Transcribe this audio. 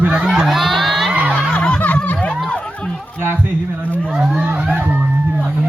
เมย์รักน้องโบ อยากสิพี่เมย์รักน้องโบพี่เมย์รักน้องโบนะพี่เมย์รักน้อง